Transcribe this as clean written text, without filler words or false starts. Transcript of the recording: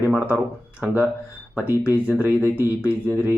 ಮಾಡ್ತಾರೆ ಹಂಗೆ. ಮತ್ತು ಈ ಪೇಜ್ ಅಂದ್ರೆ ಇದೈತಿ, ಈ ಪೇಜ್ ಅಂದ್ರೆ.